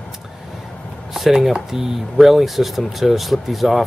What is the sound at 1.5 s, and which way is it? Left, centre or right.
Speech, centre.